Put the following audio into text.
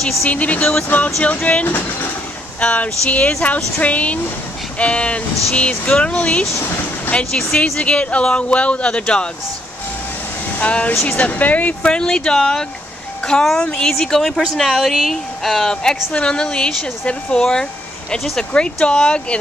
She seems to be good with small children. She is house trained and she's good on a leash, and she seems to get along well with other dogs. She's a very friendly dog, calm, easygoing personality, excellent on the leash, as I said before, and just a great dog.